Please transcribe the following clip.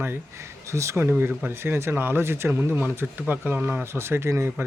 చూసుకోండి, మీరు పరిశీలించండి, ఆలోచించండి. ముందు మన చుట్టుపక్కల ఉన్న సొసైటీని.